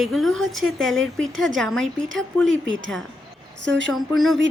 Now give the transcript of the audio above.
এগুলো হচ্ছে তেলের পিঠা, জামাই পিঠা, পুলি পিঠা। সো সম্পূর্ণ।